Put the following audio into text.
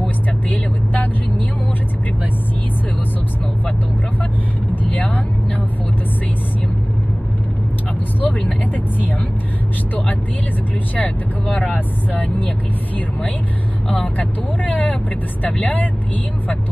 Гость отеля, вы также не можете пригласить своего собственного фотографа для фотосессии. Обусловлено это тем, что отели заключают договора с некой фирмой, которая предоставляет им